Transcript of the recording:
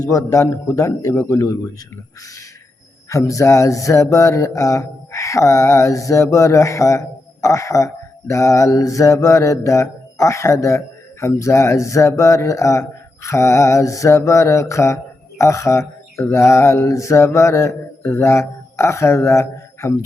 দান হুদান এবার করলে হইব ইনশাল্লাহ। হামজা জবর আ, হা জবর হা, আহা, দাল জবর দা, আহাদা। হামজা জবর আ, খা জবর খা, আখা, দাল জবর দা, আখাযা। হামজা।